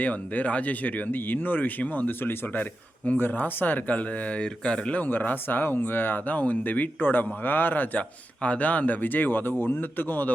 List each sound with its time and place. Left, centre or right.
0.0 s speech: left
7.9 s speech: left